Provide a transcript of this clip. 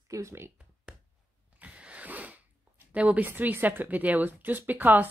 Excuse me. There will be three separate videos just because